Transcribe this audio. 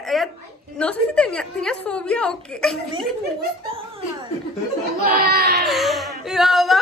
Ella, no sé si tenías fobia o qué. Me gusta. Mi mamá.